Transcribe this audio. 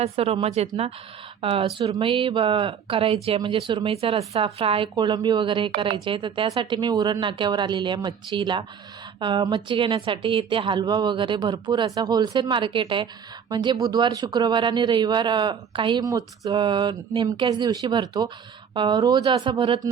सर्व मजेत ना? सुरमई करायची आहे, म्हणजे सुरमईचा रस्सा, फ्राय, कोळंबी वगैरे हे करायचे आहे. तर त्यासाठी मी उरण नाक्यावर आलेली आहे मच्छीला. मच्छी घेण्यासाठी. इथे हलवा वगैरे भरपूर असा होलसेल मार्केट आहे. म्हणजे बुधवार, शुक्रवार आणि रविवार काही नेमक्याच दिवशी भरतो, रोज असं भरत.